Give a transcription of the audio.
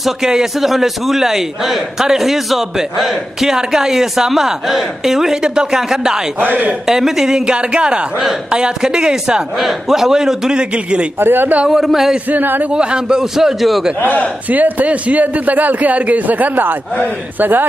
Sokeeye sida xun layskugu laayey, qaraxii Zoobe, kii hargaha iyo saamaha iyo wixii dhib dalkan ka dhacay ee mid idin gaargaar ah ayaad ka dhigaysaan wax weynoo dunida gilgilay. Aryaadhaha, war ma haysiina, anigu waxaanba u soo joogay 88-dii dagaalkii Hargeysa ka dhacay.